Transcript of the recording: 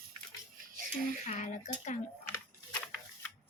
ใช่ไหมคะ แล้วก็กางออก